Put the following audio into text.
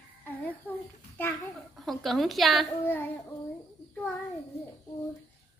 Hoob kawm hoob xya.